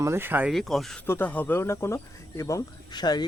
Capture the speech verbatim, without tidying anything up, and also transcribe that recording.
আমাদের শারীরিক অসুস্থতা হবেও না কোনো এবং শারীরিক।